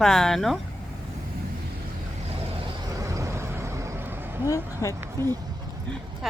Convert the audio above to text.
ป่าเนาะ แม็กซี่